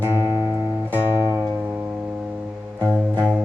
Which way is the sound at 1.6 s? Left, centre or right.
Centre.